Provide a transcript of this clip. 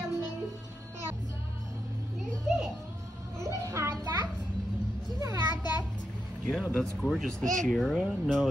Yeah, that's gorgeous. The tiara? No,